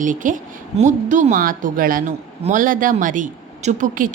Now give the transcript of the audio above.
ಮುದ್ದು ಮಾತುಗಳನ್ನು, ಮೊಲದ ಮರಿ, ಚುಪುಕಿ.